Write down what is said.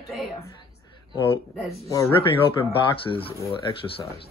There. Well, ripping open boxes will exercise.